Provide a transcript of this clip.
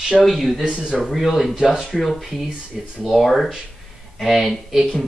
Show you, this is a real industrial piece. It's large and it can